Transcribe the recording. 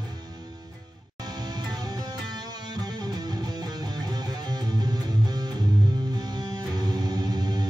(no speech)